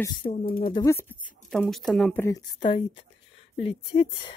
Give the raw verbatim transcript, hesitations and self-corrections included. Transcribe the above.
Прежде всего нам надо выспаться, потому что нам предстоит лететь.